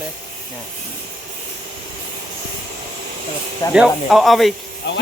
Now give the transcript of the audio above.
เลยเนี่ย เดี๋ยวเอาไป